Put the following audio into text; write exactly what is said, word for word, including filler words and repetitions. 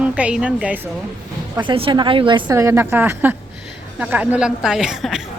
Kainan, guys, oh. Pasensya na kayo, guys, talaga naka naka ano lang tayo.